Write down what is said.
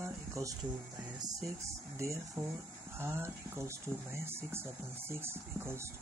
Equals to minus 6. Therefore r equals to minus 6 upon 6 equals to.